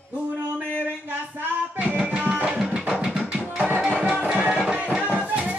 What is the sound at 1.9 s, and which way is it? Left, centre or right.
Music, right.